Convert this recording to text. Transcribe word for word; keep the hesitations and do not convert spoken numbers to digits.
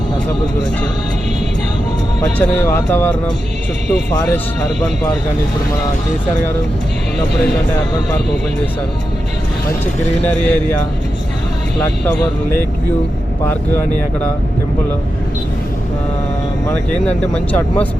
నర్సాపూర్ గురించి. పచ్చని వాతావరణం, చుట్టూ forest, urban park అని ఇప్పుడు మన కేసీఆర్ గారు ఉన్నప్పుడు ఏంటంటే urban park open చేశారు. మంచి greenery area, clock tower, lake view park అని అక్కడ టెంపుల్. మనకేంటంటే మంచి అట్మాస్ఫియర్.